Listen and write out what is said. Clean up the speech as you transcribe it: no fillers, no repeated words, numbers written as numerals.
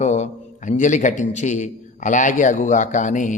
అంజలి ఘటించి అలాగే అగుగాక అని.